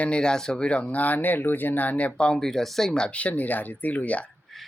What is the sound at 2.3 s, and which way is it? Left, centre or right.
Speech, centre.